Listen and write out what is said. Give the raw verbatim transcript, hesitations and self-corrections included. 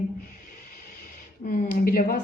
Біля вас.